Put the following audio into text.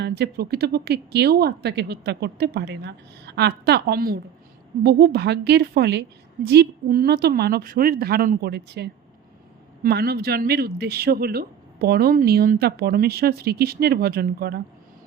যে প্রকৃতপক্ষে কেউ আত্মাকে হত্যা করতে পারে না। আত্মা অমর। বহু ভাগ্যের ফলে জীব উন্নত মানব শরীর ধারণ করেছে। মানব জন্মের উদ্দেশ্য হল পরম নিয়ন্তা পরমেশ্বর শ্রীকৃষ্ণের ভজন করা।